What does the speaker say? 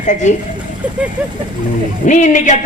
நீ இன்னைக்கு.